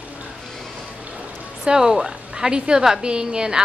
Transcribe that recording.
So, how do you feel about being in